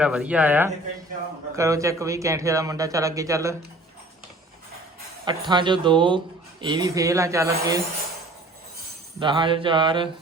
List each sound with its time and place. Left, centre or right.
0.0 s speech: centre
5.2 s speech: centre
9.2 s speech: centre